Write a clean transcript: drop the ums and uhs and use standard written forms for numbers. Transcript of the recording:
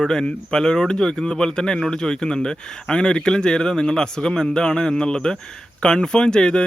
പലരോടും ചോദിക്കുന്നത് പോലെ തന്നെ എന്നോട് ചോദിക്കുന്നുണ്ട്. അങ്ങനെ ഒരിക്കലും ചെയ്യരുത്. നിങ്ങളുടെ അസുഖം എന്താണ് എന്നുള്ളത് കൺഫേം ചെയ്തതിന്.